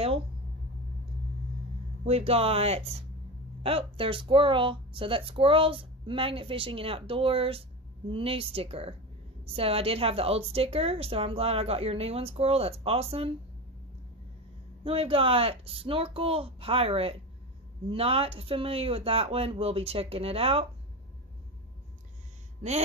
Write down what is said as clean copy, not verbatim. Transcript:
We've got, oh, there's Squirrel. So that's Squirrel's Magnet Fishing and Outdoors new sticker. So I did have the old sticker, so I'm glad I got your new one, Squirrel. That's awesome. Then we've got Snorkel Pirate. Not familiar with that one. We'll be checking it out. Then